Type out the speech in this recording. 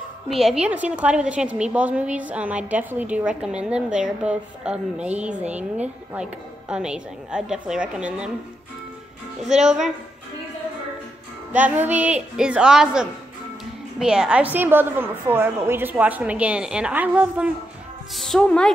But yeah, if you haven't seen the Cloudy with a Chance of Meatballs movies, I definitely do recommend them. They're both amazing. Like, amazing. I definitely recommend them. Is it over? It's over. That movie is awesome. But yeah, I've seen both of them before, but we just watched them again, and I love them so much.